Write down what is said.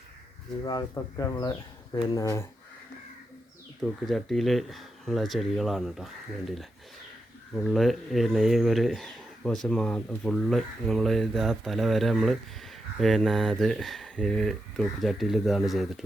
ഈ ഭാഗത്തൊക്കെ നമ്മൾ പിന്നെ തൂക്കുചട്ടിയിൽ ഉള്ള ചെടികളാണ് കേട്ടോ. വേണ്ടിയില്ലേ ഫുള്ള് പിന്നെ ഈ ഒരു പോർഷൻ ഫുള്ള് നമ്മൾ ഇത് ആ തല വരെ നമ്മൾ പിന്നെ അത് ഈ തൂക്കുചട്ടിയിൽ ഇതാണ് ചെയ്തിട്ടുള്ളത്.